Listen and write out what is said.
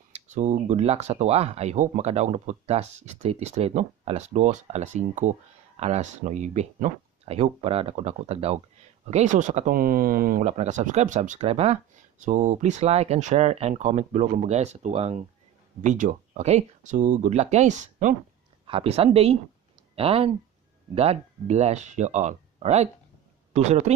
So good luck sa tuwa. I hope makadaog na pud tas straight straight, no? Alas 2, alas 5, alas 9, no? I hope para dako-dako tagdaog. Okay, so sa katong wala pa naka-subscribe, subscribe ha. So please like and share and comment below mo guys sa tuang video. Okay? So good luck guys, no? Happy Sunday and God bless you all. Alright? 203.